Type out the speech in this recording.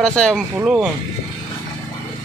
Saya 10.